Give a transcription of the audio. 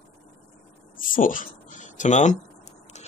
4، تمام.